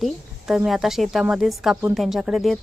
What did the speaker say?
तर मी आता शेतामध्येच कापून त्यांच्याकडे देत.